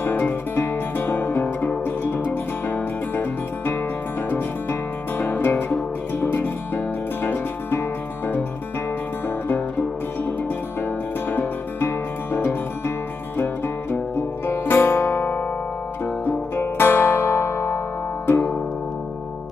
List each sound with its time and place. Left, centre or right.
0.0 s music: left
11.2 s music: left
14.4 s music: left
16.5 s music: left